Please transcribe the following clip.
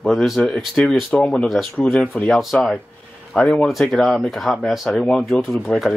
But there's an exterior storm window that's screwed in from the outside. I didn't want to take it out and make a hot mess. I didn't want to drill through the brick. I